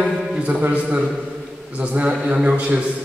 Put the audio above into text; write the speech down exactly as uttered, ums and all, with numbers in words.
Józef Elsner zaznajamiał się z